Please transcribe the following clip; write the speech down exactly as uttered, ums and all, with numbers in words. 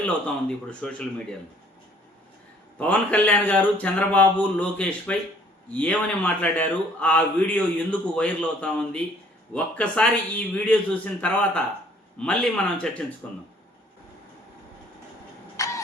అవుతా ఉంది ఇప్పుడు సోషల్ మీడియాలో. పవన్ కళ్యాణ్ గారు చంద్రబాబు, లోకేష్పై ఏమని మాట్లాడారు? ఆ వీడియో ఎందుకు వైరల్ అవుతా ఉంది? ఒక్కసారి ఈ వీడియో చూసిన తర్వాత మళ్ళీ మనం చర్చించుకుందాం.